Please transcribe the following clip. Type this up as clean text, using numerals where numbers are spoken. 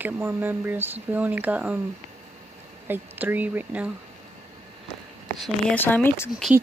Get more members. We only got like 3 right now. So yeah, so I made some key.